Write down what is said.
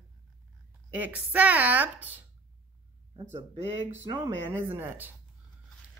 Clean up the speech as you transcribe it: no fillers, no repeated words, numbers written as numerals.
Except, that's a big snowman, isn't it?